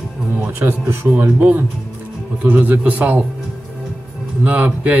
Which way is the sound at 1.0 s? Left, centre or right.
Right.